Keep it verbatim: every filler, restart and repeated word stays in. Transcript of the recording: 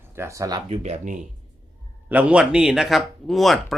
จะสลับอยู่แบบนี้ แล้วงวดนี้นะครับ งวด